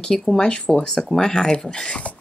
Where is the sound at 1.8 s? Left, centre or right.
Left.